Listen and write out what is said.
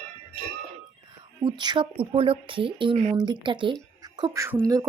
উৎসব উপলক্ষে এই মন্দিরটাকে খুব সুন্দর।